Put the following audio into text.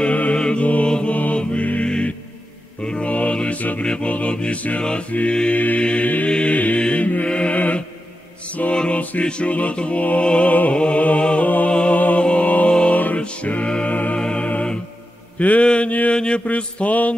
Беседовавый. Радуйся, преподобне Серафиме, Саровский чудотворче. Пение непрестанное.